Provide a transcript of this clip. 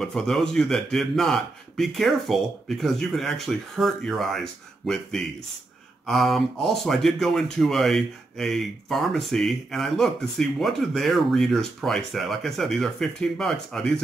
But for those of you that did not, be careful because you can actually hurt your eyes with these. Also, I did go into a pharmacy and I looked to see what do their readers priced at. Like I said, these are 15 bucks. Are these